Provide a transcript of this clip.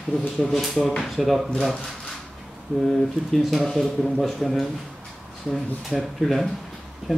Profesör Doktor Sedat Murat, Türkiye İnsan Hakları Kurumu Başkanı Sayın Hikmet Tülen.